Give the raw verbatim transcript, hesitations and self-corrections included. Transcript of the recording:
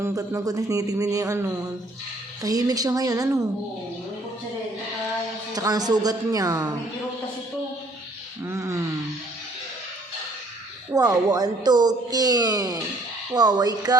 Lungkot na lungkot, tinitignan niya yung ano. Tahimik siya ngayon, ano? Oo, malungkot siya rin. Tsaka yung Tsaka ang sugat niya. May kirot kasi ito. Mm. Wawa ang token. Wawa ikaw.